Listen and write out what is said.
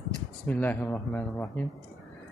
Bismillahirrohmanirrohim.